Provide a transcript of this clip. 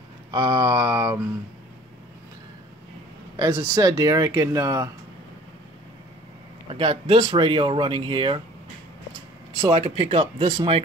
As I said there, I got this radio running here so I could pick up this mic.